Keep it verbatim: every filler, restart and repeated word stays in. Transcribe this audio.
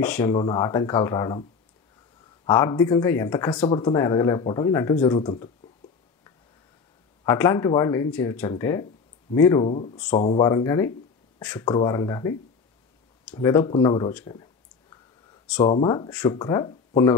విషయంలోనూ ఆటంకాలు రావడం, ఆర్థికంగా ఎంత కష్టపడుతున్నా ఎదగలేకపోవడం ఇలాంటివి జరుగుతుంటుంది. అట్లాంటి వాళ్ళు ఏం చేయొచ్చు అంటే మీరు సోమవారం కానీ శుక్రవారం కానీ లేదా పున్నమి రోజు కానీ, సోమ శుక్ర పున్నమి.